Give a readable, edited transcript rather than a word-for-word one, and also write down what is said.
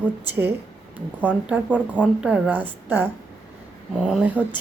হচ্ছে ঘন্টার পর ঘন্টার রাস্তা, মনে হচ্ছে।